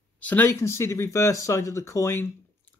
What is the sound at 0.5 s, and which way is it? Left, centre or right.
Speech, left.